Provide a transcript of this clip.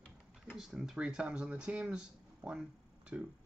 Paste and 3 times on the teams. 1, 2,